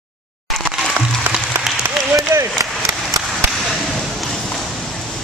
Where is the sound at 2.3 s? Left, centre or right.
Right.